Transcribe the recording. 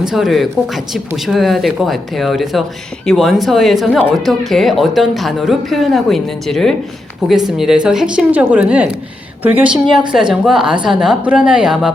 원서를 꼭 같이 보셔야 될 것 같아요. 그래서 이 원서에서는 어떻게 어떤 단어로 표현하고 있는지를 보겠습니다. 그래서 핵심적으로는 불교 심리학사전과 아사나, 프라나야마,